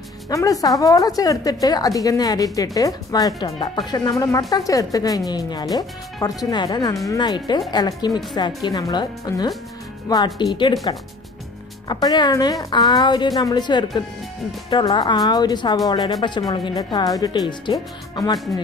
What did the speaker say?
നമ്മൾ സവോള ചേർത്തിട്ട് അധികം നേരം ഇട്ടിട്ട് വഴറ്റണ്ട. പക്ഷെ നമ്മൾ മട്ടൺ ചേർത്ത് കഴിഞ്ഞ് കഴിഞ്ഞാൽ കുറച്ച് നേരം നന്നായിട്ട് ഇളക്കി മിക്സാക്കി നമ്മൾ ഒന്ന് വാട്ടിയിട്ട് എടുക്കണം. അപ്പോഴാണ് ആ ഒരു നമ്മൾ ചേർത്തിട്ടുള്ള ആ ഒരു സവോളയുടെ പച്ചമുളകിന്റെ ഒക്കെ ആ ഒരു ടേസ്റ്റ് ആ മട്ടണിൽ.